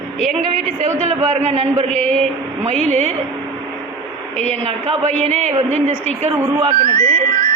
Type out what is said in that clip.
எங்கள் வீட்டு செவுத்துல பாருங்கள் நண்பர்களே, மயில். இது எங்கள் அக்கா பையனே வந்து இந்த ஸ்டிக்கர் உருவாக்குனது.